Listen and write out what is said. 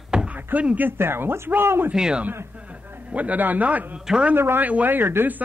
I couldn't get that one. What's wrong with him? What, did I not turn the right way or do something?